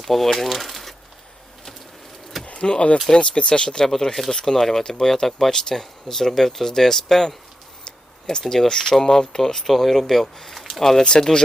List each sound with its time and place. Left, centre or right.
0.0 s speech: centre
2.4 s a sound: left
3.2 s speech: left
3.8 s speech: centre
11.0 s speech: centre